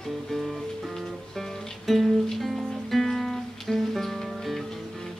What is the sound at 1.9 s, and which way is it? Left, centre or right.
Music, centre.